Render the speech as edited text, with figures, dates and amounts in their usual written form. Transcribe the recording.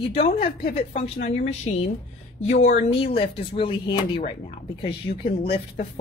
You don't have pivot function on your machine, your knee lift is really handy right now because you can lift the